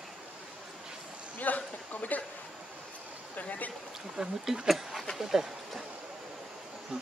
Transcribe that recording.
មានកុំទៅទៅញ៉ាតិច ទៅមួយទឹកទៅទៅ។